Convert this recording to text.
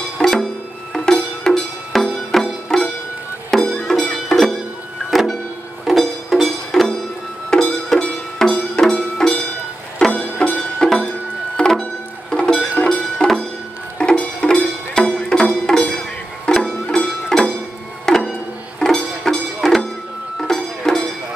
(no speech)